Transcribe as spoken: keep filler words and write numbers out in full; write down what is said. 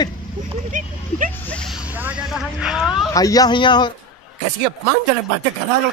हैया हैया हो। कैसी अपमानजनक बातें कर रहा है।